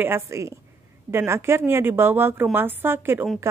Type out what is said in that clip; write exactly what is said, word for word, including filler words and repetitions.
S I dan akhirnya dibawa ke rumah sakit, ungkap.